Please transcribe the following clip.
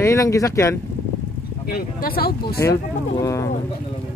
Ilang gisakyan? Nasa ubos. Help. Wow.